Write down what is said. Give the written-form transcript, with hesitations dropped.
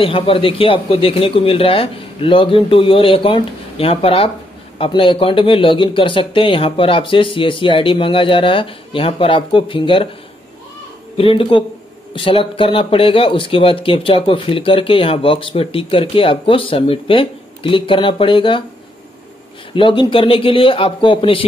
यहाँ पर देखिए आपको देखने को मिल रहा है log in to your account. यहाँ पर आप अपना अकाउंट में लॉगिन कर सकते हैं। यहाँ पर आपसे CSC ID मांगा जा रहा है। यहाँ पर आपको फिंगर प्रिंट को सेलेक्ट करना पड़ेगा। उसके बाद कैप्चा को फिल करके यहाँ बॉक्स पे टिक करके आपको सबमिट पे क्लिक करना पड़ेगा। लॉगिन करने के लिए आपको अपने।